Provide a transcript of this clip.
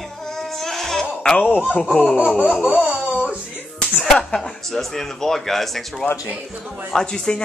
Oh! Oh, she's So that's the end of the vlog, guys. Thanks for watching. Hey, little one. Audrey, say.